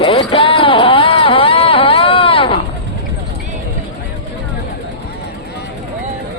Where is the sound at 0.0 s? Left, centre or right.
Left.